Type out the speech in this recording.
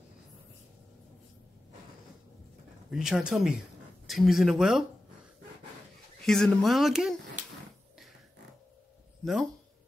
Are you trying to tell me Timmy's in the well? He's in the well again? No?